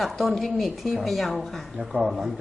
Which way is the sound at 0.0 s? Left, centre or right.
Centre.